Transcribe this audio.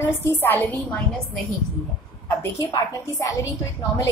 की salary minus नहीं की है। अब देखिए, पार्टनर की सैलरी तो एक नॉर्मल